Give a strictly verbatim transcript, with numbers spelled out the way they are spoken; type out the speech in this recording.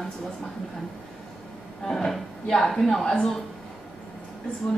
Sowas machen kann. Ähm, ja, genau, also es wurde